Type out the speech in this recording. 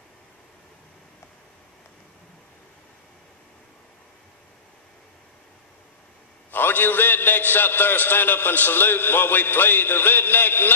All you rednecks out there, stand up and salute while we play the Redneck.